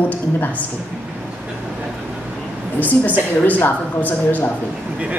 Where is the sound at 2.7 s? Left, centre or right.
Left.